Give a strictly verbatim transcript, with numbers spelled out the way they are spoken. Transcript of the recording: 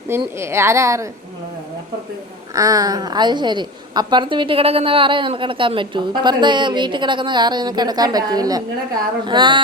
നിൻ ആരാ കാറ്? നമ്മളെ അപ്പുറത്ത്. ആ, അത് ശരി. അപ്പുറത്ത് വീട്ടിൽ കിടക്കുന്ന കാറേ നിനക്ക് എടുക്കാൻ പറ്റൂ. ഇപ്പുറത്തെ വീട്ടിൽ കിടക്കുന്ന കാറ് നിനക്ക് എടുക്കാൻ പറ്റൂല. നിങ്ങളുടെ കാറുണ്ട്. ആ.